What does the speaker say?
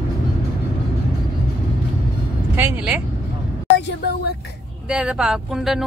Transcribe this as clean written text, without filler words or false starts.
കഴിഞ്ഞില്ലേ? ഇതേതാ?